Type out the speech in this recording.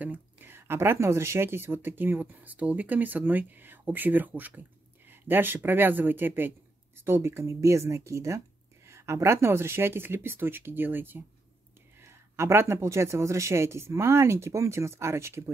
Обратно возвращайтесь вот такими вот столбиками с одной общей верхушкой. Дальше провязывайте опять столбиками без накида. Обратно возвращайтесь, лепесточки делаете. Обратно, получается, возвращаетесь маленькие, помните, у нас арочки были.